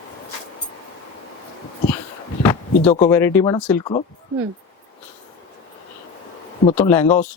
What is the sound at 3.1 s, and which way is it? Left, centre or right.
Speech, centre.